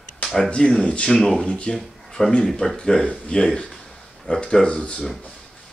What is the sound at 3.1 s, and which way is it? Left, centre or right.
Speech, left.